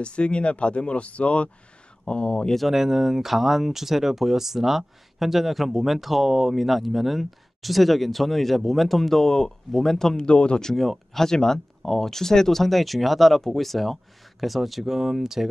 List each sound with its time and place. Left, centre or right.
0.0 s speech: left
2.5 s speech: centre; by 10.7 s left
10.7 s speech: centre